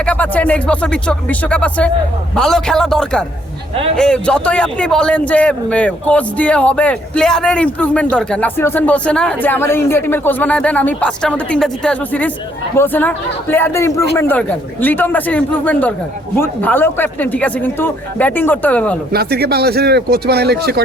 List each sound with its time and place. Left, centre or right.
0.0 s a man's voice: centre
19.1 s speech: right